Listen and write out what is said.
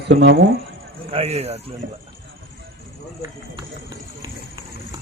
చేస్తున్నాము.